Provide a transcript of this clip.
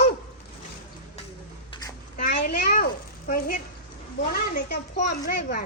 ตายแล้วข่อยเฮ็ดโบราณให้เจ้าพร้อมเลยว่ะ